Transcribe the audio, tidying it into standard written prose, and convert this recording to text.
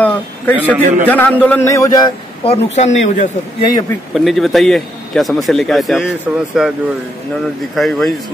कहीं क्षति, जन आंदोलन नहीं हो जाए और नुकसान नहीं हो जाए सर, यही अपील। पंडित जी बताइए, क्या समस्या लेके आए थे आप? समस्या जो इन्होंने दिखाई वही।